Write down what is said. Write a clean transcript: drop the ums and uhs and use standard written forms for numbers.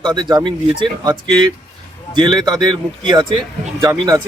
তাদের জামিন দিয়েছেন। আজকে জেলে তাদের মুক্তি আছে, জামিন আছে।